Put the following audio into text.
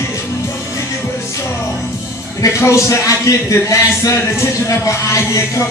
The closer I get, the nicer the tension of my eye, yeah, come.